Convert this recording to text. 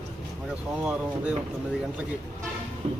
అనగా సోమవారం ఉదయం 9 గంటలకి.